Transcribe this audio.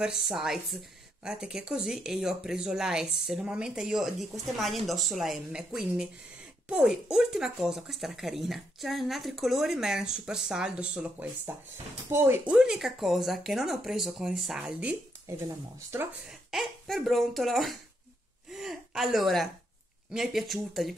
Oversize, guardate che è così, e io ho preso la S, normalmente io di queste maglie indosso la M, quindi. Poi, ultima cosa, questa era carina, c'erano in altri colori ma era in super saldo solo questa. Poi, unica cosa che non ho preso con i saldi, e ve la mostro, è per Brontolo. Allora, mi è piaciuta, mi